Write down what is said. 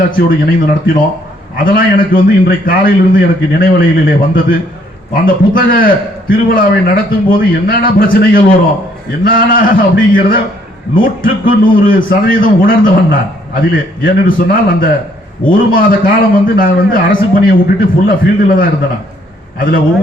தொலைக்காட்சியோடு இணைந்து நடத்தினோம். அதெல்லாம் எனக்கு வந்து இன்றைக்கு காலையிலிருந்து எனக்கு நினைவலையிலே வந்தது. அந்த புத்தக திருவிழாவை நடத்தும் போது என்னென்ன பிரச்சனைகள் வரும், என்னென்ன அப்படிங்கிறத 100க்கு 100% உணர்ந்தவன் நான். அதிலே ஏனென்று சொன்னால் அந்த ஒரு மாத காலம் வந்து நான் வந்து அரசு பணியை விட்டுட்டு ஃபுல்லா ஃபீல்டில் தான் இருந்தேன். நான் அதுல.